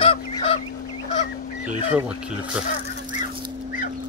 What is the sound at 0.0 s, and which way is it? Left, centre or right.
Fowl, left.